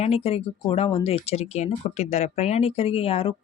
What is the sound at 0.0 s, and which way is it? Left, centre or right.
Speech, left.